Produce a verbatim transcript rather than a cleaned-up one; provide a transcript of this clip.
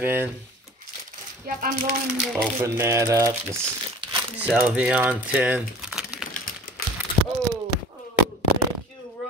In. Yep, I'm going to open that up. The Sylveon tin. Oh, oh, thank you,